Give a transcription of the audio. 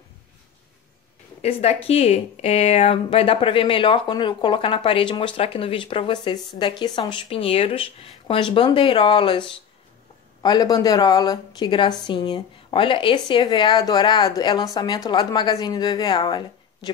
Esse daqui vai dar pra ver melhor quando eu colocar na parede e mostrar aqui no vídeo pra vocês. Esse daqui são os pinheiros com as bandeirolas. Olha a bandeirola, que gracinha. Olha esse EVA dourado, é lançamento lá do Magazine do EVA, olha. De